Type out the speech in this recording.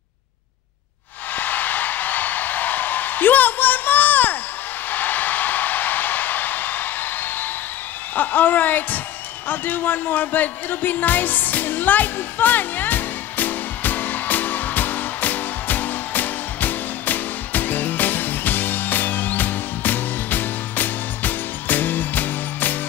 You want one more? All right, I'll do one more, but it'll be nice and light and fun, yeah?